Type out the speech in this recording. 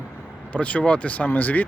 Працювати саме звідти.